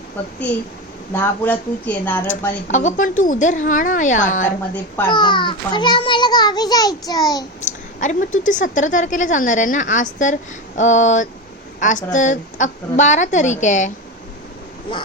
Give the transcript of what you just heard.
भक्ती, 10 पुला तूच ये, नारळ पाणी पिऊ. अगं पण तू उद्या राहा ना यार. पाटामध्ये पाणी. अरे, आम्हाला गावी जायचंय. अरे मग तू ते 17 तारखेला जाणार आहे ना? आज तर 11 तारीख, 12 तारीख आहे.